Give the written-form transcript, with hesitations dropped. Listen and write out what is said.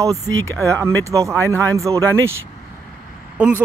Sieg am Mittwoch einheimse oder nicht. Umso